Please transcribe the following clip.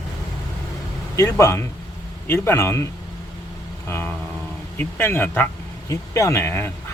1번, 1번은 익변에.